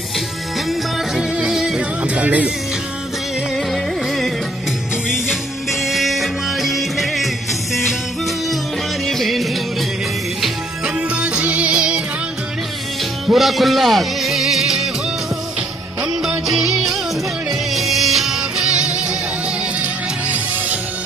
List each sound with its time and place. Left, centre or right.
1.3 s yodeling: centre
1.8 s music: right
3.7 s music: centre
9.0 s music: centre
11.0 s music: right
13.3 s music: centre
16.1 s music: centre
19.8 s music: right